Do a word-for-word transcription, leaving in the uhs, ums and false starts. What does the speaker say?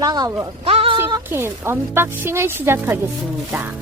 올라가 볼까? 치킨 언박싱을 시작하겠습니다.